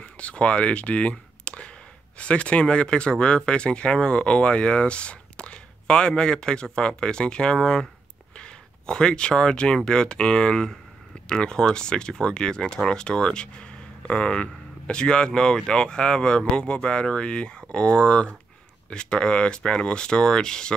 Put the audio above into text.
It's Quad HD. 16 megapixel rear facing camera with OIS. 5 megapixel front facing camera. Quick charging built in, and of course 64 gigs internal storage. As you guys know, we don't have a removable battery or expandable storage, so.